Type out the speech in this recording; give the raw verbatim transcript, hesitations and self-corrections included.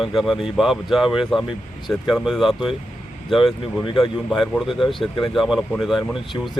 करणार नाही. ही बाब ज्या वेळेस आम्ही शेतकऱ्यांमध्ये जातोय, ज्यावेळेस मी भूमिका घेऊन बाहेर पडतोय, त्यावेळेस शेतकऱ्यांचे आम्हाला फोन येत आहे. म्हणून शिवसेना.